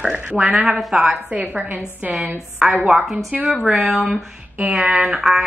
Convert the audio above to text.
When I have a thought, say for instance, I walk into a room and I